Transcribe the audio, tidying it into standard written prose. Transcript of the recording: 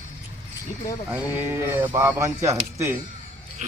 आणि बाबांच्या हस्ते.